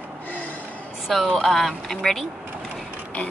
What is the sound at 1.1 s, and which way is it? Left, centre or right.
A woman's voice, centre.